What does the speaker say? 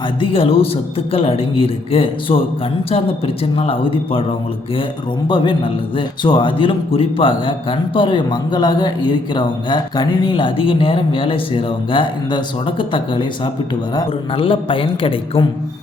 அதிக அளவு சத்துக்கள் அடங்கி இருக்கு. ஸோ கண் சார்ந்த பிரச்சனையால் அவதிப்படுறவங்களுக்கு ரொம்பவே நல்லது. ஸோ அதிலும் குறிப்பாக கண் பார்வை மங்கலாக இருக்கிறவங்க, கணினியில் அதிக நேரம் வேலை செய்கிறவங்க இந்த சொடக்கு தக்காளியை சாப்பிட்டு வர ஒரு நல்ல பயன் கிடைக்கும்.